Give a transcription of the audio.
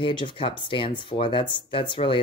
Page of Cups stands for. That's really